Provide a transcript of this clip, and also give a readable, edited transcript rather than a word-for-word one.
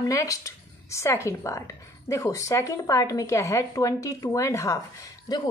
Next second part, देखो second part में क्या है, 22.5। देखो।